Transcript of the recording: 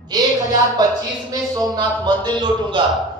1025 में सोमनाथ मंदिर लूटूंगा।